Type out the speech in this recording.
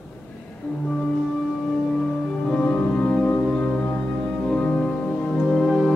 (no speech)